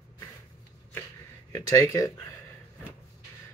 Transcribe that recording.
You take it.